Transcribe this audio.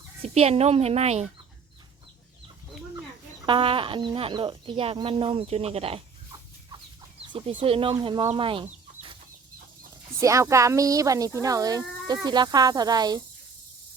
สิเปลี่ยนนมให้ใหม่ ปลาอันนั้นโลดก็อยากมันนมจุนี่ก็ได้ สิไปซื้อนมให้หมอใหม่ สิเอากามีบัดนี้พี่น้องเอ้ยจะสิราคาเท่าใด